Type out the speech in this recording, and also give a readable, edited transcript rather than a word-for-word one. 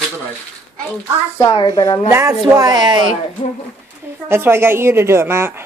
Sorry, but I'm not. That's why I got you to do it, Matt.